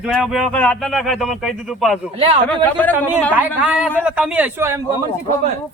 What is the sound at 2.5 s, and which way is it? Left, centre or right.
Speech, centre.